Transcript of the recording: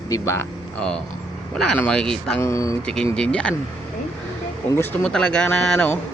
Di ba? Oh. Wala ka na makikitang check engine dyan. Kung gusto mo talaga na ano,